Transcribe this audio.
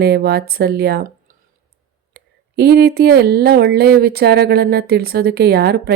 ವಾತ್ಸಲ್ಯ, ಈ ರೀತಿಯ ಎಲ್ಲ ಒಳ್ಳೆಯ ವಿಚಾರಗಳನ್ನು ತಿಳಿಸೋದಕ್ಕೆ ಯಾರು.